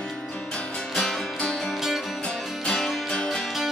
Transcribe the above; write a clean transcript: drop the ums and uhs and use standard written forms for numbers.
(no speech)